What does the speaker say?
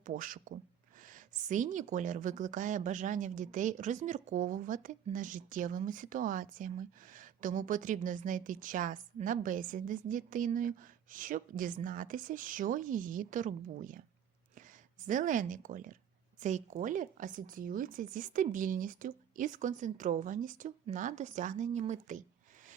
Пошуку. Синій колір викликає бажання в дітей розмірковувати над життєвими ситуаціями, тому потрібно знайти час на бесіди з дитиною, щоб дізнатися, що її турбує. Зелений колір. Цей колір асоціюється зі стабільністю і сконцентрованістю на досягненні мети.